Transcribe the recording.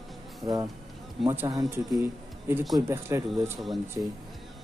र म चाहन्छु कि यदि कोही ब्याकस्लाइड हुँदैछ भने चाहिँ।